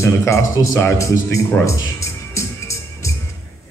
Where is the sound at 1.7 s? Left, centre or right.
Left.